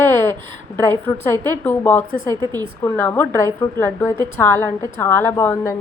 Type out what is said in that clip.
Dry fruits అయితే 2 boxes అయితే తీసుకున్నాము. డ్రై ఫ్రూట్ లడ్డు అయితే చాలా అంటే చాలా బాగుందండి.